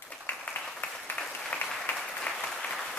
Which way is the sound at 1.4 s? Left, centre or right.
Centre.